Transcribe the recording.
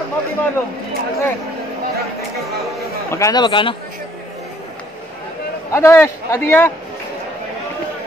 Magkano, magkano? Ano eh? Adiya?